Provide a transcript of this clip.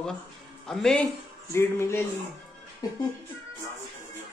होगा। अम्मी लीड मिले लीड।